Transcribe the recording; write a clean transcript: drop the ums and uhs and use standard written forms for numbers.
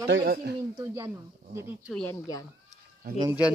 Yan may simento dyan, oh. Diretso yan dyan. Hanggang dyan.